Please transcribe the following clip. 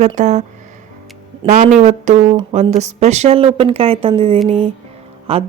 ನಾನಿವತ್ತು ಒಂದು ಸ್ಪೆಷಲ್ ಉಪ್ಪಿನಕಾಯಿ ತಂದಿದ್ದೀನಿ. ಅದು.